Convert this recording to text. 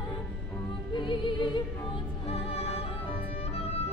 Omnipotent.